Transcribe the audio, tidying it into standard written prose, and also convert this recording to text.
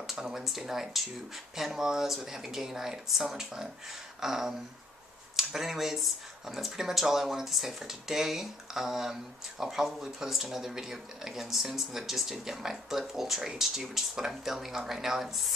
On a Wednesday night to Panama's where they have a gay night. It's so much fun. But anyways, that's pretty much all I wanted to say for today. I'll probably post another video again soon since I just did get my Flip UltraHD, which is what I'm filming on right now. I'm so